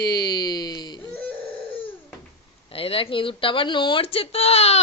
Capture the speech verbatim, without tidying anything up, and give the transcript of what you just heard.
এই দেখ, ইঁদুরটা আবার নড়ছে তো।